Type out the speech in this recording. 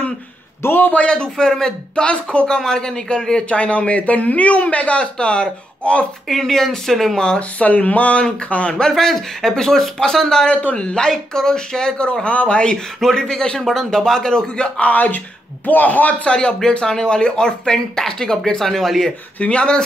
2 बजे दोपहर में 10 खोखा मार के निकल रही है चाइना में the new mega star of Indian cinema Salman Khan. Well friends, episodes पसंद आ रहे तो लाइक करो, शेयर करो और हाँ भाई नोटिफिकेशन बटन दबा के रहो, क्योंकि आज बहुत सारी अपडेट्स आने वाली है और फैंटास्टिक अपडेट्स आने वाली है।